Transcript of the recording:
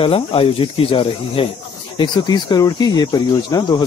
आयोजित की जा रही है। 130 करोड़ की ये परियोजना।